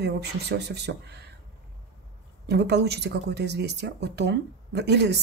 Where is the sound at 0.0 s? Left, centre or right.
Right.